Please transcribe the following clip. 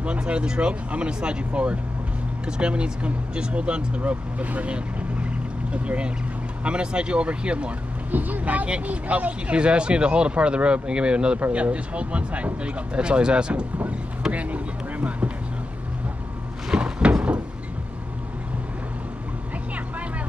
One side of this rope, I'm gonna slide you forward. Because Grandma needs to come, just hold on to the rope with her hand. With your hand. I'm gonna slide you over here more. I can't help keep. He's asking you to hold a part of the rope and give me another part of the rope. Just hold one side. There you go. That's all he's asking. We're gonna need to get Grandma in here, so. I can't find my